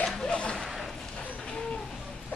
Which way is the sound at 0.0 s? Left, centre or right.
Centre.